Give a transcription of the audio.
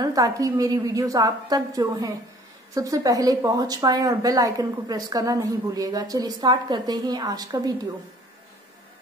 ताकि मेरी वीडियोस आप तक जो हैं सबसे पहले पहुंच पाएं, और बेल आइकन को प्रेस करना नहीं भूलिएगा। चलिए स्टार्ट करते हैं आज का वीडियो।